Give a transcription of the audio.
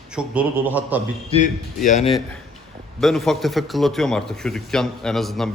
Çok dolu dolu, hatta bitti. Yani ben ufak tefek kıllatıyorum artık şu dükkan en azından.